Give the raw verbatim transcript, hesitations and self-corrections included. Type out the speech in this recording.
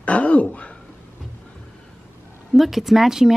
Oh. Look, it's matchy